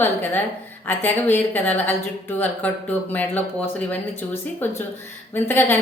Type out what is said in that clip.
వాళ్ళు కదా, ఆ తెగ వేరు కదా, వాళ్ళ జుట్టు, వాళ్ళ కట్టు, మెడలో పూసలు ఇవన్నీ చూసి కొంచెం వింతగా.